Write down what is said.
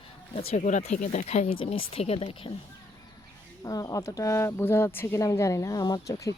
গাছের গোড়া থেকে দেখায়, এই যে নিচ থেকে দেখেন, অতটা বোঝা যাচ্ছে কিনা আমি জানি না, আমার চোখে।